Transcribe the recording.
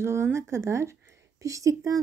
Olana kadar piştikten.